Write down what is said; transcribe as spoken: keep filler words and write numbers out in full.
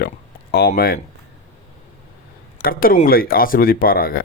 ஆமென். கர்த்தர் உங்களை ஆசீர்வதிப்பாராக.